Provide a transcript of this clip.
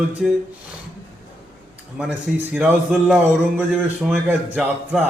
চলছে, মানে সেই সিরাজউদ্দৌলা ঔরঙ্গজেবের সময়কার যাত্রা।